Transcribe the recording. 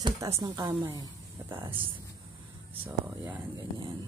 Sa taas ng kama eh. Sa taas. So, yan, ganyan.